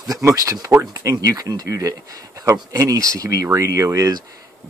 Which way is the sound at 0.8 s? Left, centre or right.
Right.